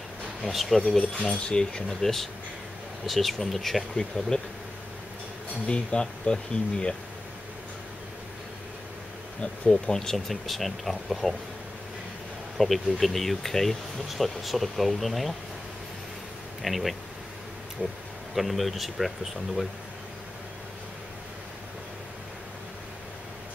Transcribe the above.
I struggle with the pronunciation of this. This is from the Czech Republic. Vivat Bohemia. At 4 point something percent alcohol. Probably brewed in the UK. Looks like a sort of golden ale. Anyway, oh, got an emergency breakfast on the way.